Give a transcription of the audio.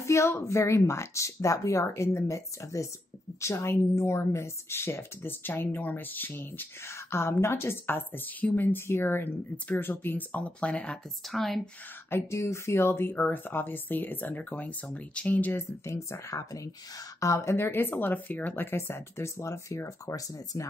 I feel very much that we are in the midst of this ginormous shift, this ginormous change. Not just us as humans here and spiritual beings on the planet at this time. I do feel the earth obviously is undergoing so many changes and things are happening. And there is a lot of fear. Like I said, there's a lot of fear, of course, and it's